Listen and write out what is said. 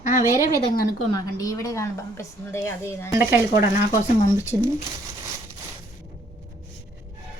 వేరే విధంగా అనుకోమాకండి, ఈవిడే కానీ పంపిస్తుంది అది. బెండకాయలు కూడా నా కోసం పంపించింది.